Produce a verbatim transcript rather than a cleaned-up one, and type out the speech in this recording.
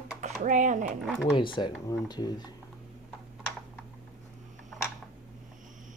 Cranon. Wait a second. One, two, three.